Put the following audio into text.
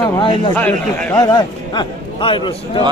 Hayırlı olsun. Hayır, hayır. Hayırlı olsun.